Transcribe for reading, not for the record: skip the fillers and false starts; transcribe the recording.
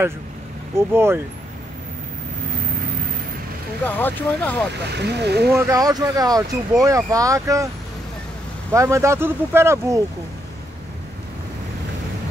O boi. Um garrote e uma garrota. Uma garrote, uma garrote. O boi, a vaca. Vai mandar tudo pro Pernambuco.